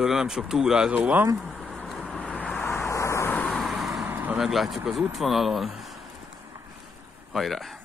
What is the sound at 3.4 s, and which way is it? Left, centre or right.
Vehicle, centre.